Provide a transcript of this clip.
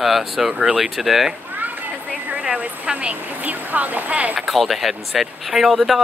So early today? Because they heard I was coming, because you called ahead. I called ahead and said, hide all the dogs.